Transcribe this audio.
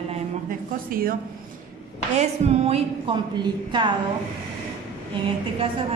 La hemos descosido. Es muy complicado, en este caso.